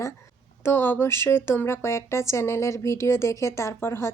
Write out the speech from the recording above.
তো অবশ্যই তোমরা কয়েকটা চ্যানেলের ভিডিও দেখে তারপর।